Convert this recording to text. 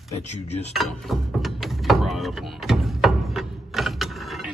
That you just you pry up on it.